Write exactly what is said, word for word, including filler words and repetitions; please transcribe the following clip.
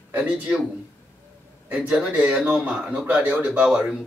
Anigye wɔ mu. Nti ɛno deɛ yɛ normal. Ɛno koraa deɛ, wode ba aware mu.